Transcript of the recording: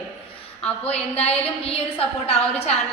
അപ്പോൾ എന്തായാലും ഈ ഒരു സപ്പോർട്ട് ആ ഒരു ചാനൽ.